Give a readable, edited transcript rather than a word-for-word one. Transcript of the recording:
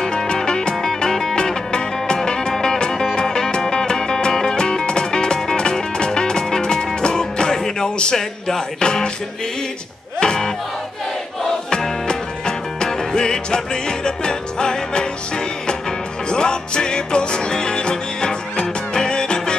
Hoe kun je nou zeggen dat je niet geniet? Weet hij blij, dat bent hij mij ziet. Want tepels liegen niet. En de